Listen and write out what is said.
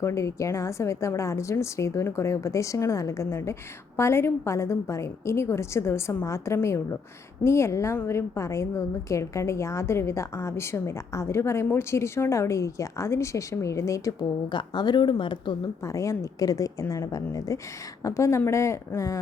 കൊണ്ടിരിക്കുകയാണ്. ആ സമയത്ത് നമ്മുടെ അർജുൻ ശ്രീതുവിന് കുറേ ഉപദേശങ്ങൾ നൽകുന്നുണ്ട്. പലരും പലതും പറയും, ഇനി കുറച്ച് ദിവസം മാത്രമേ ഉള്ളൂ, നീ എല്ലാവരും പറയുന്നതൊന്നും കേൾക്കേണ്ട യാതൊരുവിധ ആവശ്യവുമില്ല. അവർ പറയുമ്പോൾ ചിരിച്ചുകൊണ്ട് അവിടെ ഇരിക്കുക, അതിനുശേഷം എഴുന്നേറ്റ് പോവുക, അവരോട് മറുത്തൊന്നും പറയാൻ നിൽക്കരുത് എന്നാണ് പറഞ്ഞത്. അപ്പോൾ നമ്മുടെ